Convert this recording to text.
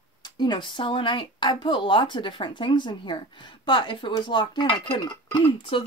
You know, selenite. I put lots of different things in here, but if it was locked in, I couldn't. So